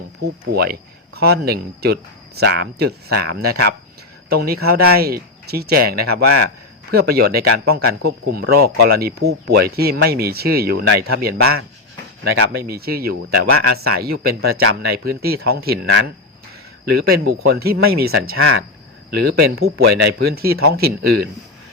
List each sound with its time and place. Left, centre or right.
0.5 s speech: right